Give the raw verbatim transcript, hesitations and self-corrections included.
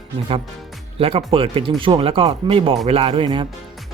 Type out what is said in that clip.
นะครับ แล้วก็เปิดเป็นช่วงๆ แล้วก็ไม่บอกเวลาด้วยนะครับ